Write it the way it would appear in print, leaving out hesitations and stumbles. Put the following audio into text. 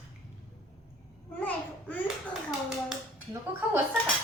नाही, नको खाऊ मग. नको खाऊ असं का?